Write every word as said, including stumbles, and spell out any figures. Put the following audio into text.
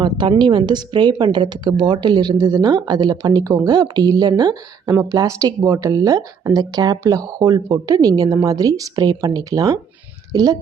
தண்ணி வந்து ஸ்ப்ரே பண்ணுறதுக்கு பாட்டில் இருந்ததுன்னா அதில் பண்ணிக்கோங்க. அப்படி இல்லைன்னா நம்ம பிளாஸ்டிக் பாட்டிலில் அந்த கேப்பில் ஹோல் போட்டு நீங்கள் இந்த மாதிரி ஸ்ப்ரே பண்ணிக்கலாம். இல்லை.